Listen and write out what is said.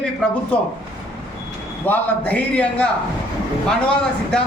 ప్రభుత్వం వాళ్ళ ధైర్యంగా మనువాద సిద్ధాంతం.